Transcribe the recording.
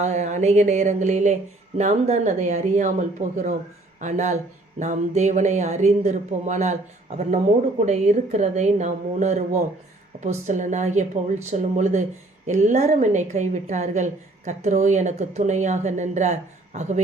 அநேக நேரங்களிலே நாம் தான் அதை அறியாமல் போகிறோம். ஆனால் நாம் தேவனை அறிந்திருப்போமானால் அவர் நம்மோடு கூட இருக்கிறதை நாம் உணருவோம். அப்போஸ்தலனாகிய பவுல் சொல்லும் பொழுது, எல்லாரும் என்னை கைவிட்டார்கள், கர்த்தரோ எனக்கு துணையாக நின்றார். ஆகவே.